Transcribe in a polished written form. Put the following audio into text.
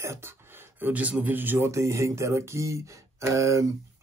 Eu disse no vídeo de ontem e reitero aqui.